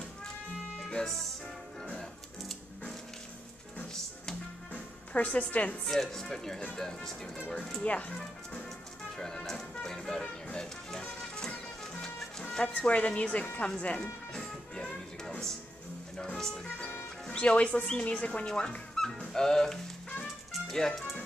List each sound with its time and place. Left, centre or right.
0.7 s music: centre
4.7 s music: left
5.9 s speech: centre
7.8 s a woman's voice: left
9.1 s music: centre
12.7 s a woman's voice: left
14.3 s music: centre
17.3 s a woman's voice: left